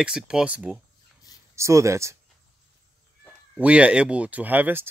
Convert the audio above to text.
Makes it possible so that we are able to harvest.